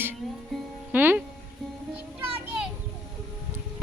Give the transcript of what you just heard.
হুম।